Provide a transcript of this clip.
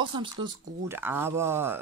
Ausnahmslos gut, aber